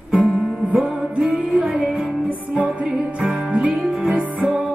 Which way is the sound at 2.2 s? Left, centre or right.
Right.